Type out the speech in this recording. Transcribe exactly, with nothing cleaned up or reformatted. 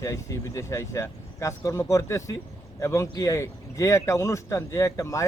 আইসি, বিদেশে আইসা কাজকর্ম করতেছি এবং কি যে একটা অনুষ্ঠান, যে একটা মায়ের।